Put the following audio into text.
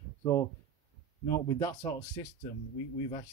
So, you know, with that sort of system, we've actually